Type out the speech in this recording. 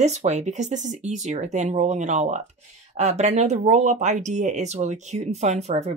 This way, because this is easier than rolling it all up. But I know the roll-up idea is really cute and fun for everybody.